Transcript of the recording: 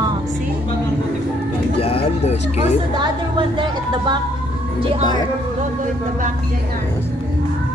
See? Nandyan, the escape. Also, the other one there at the back, In the JR. back. Go, go at the back, JR.